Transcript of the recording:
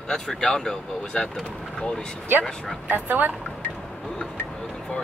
That's Redondo, but was that the Quality Seafood restaurant? That's the one. Ooh, looking forward.